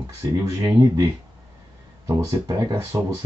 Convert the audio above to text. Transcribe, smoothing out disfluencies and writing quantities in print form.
Que seria o GND. Então você pega, é só você